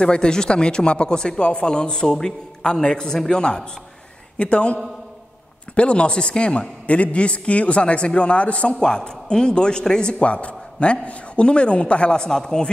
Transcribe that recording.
Vai ter justamente o mapa conceitual falando sobre anexos embrionários. Então, pelo nosso esquema, ele diz que os anexos embrionários são 4. 1, 2, 3 e 4. Né? O número 1 está relacionado com o